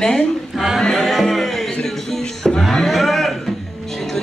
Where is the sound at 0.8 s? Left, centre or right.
Centre.